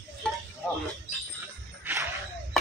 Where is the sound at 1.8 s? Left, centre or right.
Centre.